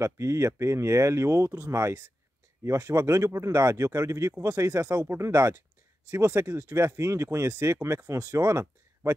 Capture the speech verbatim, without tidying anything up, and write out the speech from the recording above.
Terapia, P N L e outros mais. E eu achei uma grande oportunidade, e eu quero dividir com vocês essa oportunidade. Se você estiver afim de conhecer como é que funciona, vai